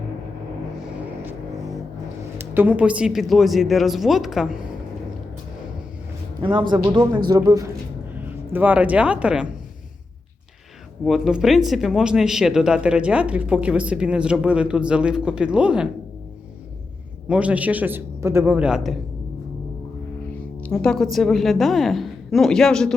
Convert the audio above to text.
Тому по всій підлозі йде розводка. Нам забудовник зробив два радіатори. Вот. Ну, в принципі, можна ще додати радіаторів, поки ви собі не зробили тут заливку підлоги. Можна ще щось подобавляти. Отак оце виглядає. Ну, я вже тут.